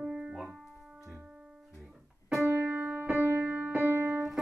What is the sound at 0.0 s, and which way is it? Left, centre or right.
Keyboard, centre.